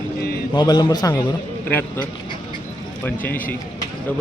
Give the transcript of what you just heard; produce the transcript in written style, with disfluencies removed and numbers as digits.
Mobile number सांगा बरं. 7385.